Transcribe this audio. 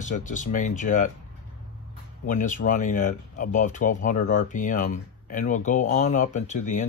At this main jet when it's running at above 1200 RPM, and will go on up into the